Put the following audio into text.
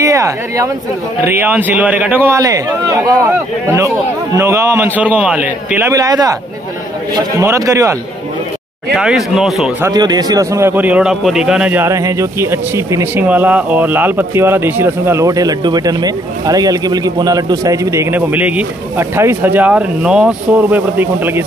रियावन silver है। कटो को माल है? नोगावा मंदसौर को माल है। पहला भी लाया था? मुहूर्त करियो हाल। 28,900। साथियों देसी लहसुन का एक और ये लोट आपको दिखाने जा रहे हैं, जो कि अच्छी फिनिशिंग वाला और लाल पत्ती वाला देसी लहसुन का लोट है। लड्डू पैटर्न में अलग हल्की फुल्की पूना लड्डू साइज भी देखने को मिलेगी। 28,900 रुपये प्रति क्विंटल की।